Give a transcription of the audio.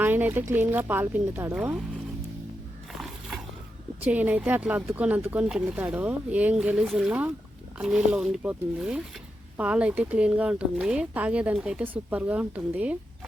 ఆయన అయితే క్లీన్గా పాలు పిండుతాడు. చైన్ అయితే అట్లా అద్దుకొని అద్దుకొని పిండుతాడు. ఏం గలీజున్నా ఆ నీళ్ళలో ఉండిపోతుంది. పాలు అయితే క్లీన్గా ఉంటుంది, తాగేదానికైతే సూపర్గా ఉంటుంది.